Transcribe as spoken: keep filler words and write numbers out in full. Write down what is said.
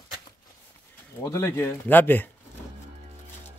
Odil aka. Labi.